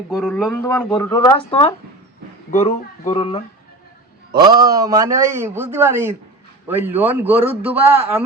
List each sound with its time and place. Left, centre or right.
0.1 s speech: centre
4.4 s a man's voice: centre